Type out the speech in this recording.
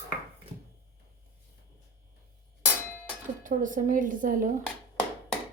तूप थोडंसं मेल्ट झालं.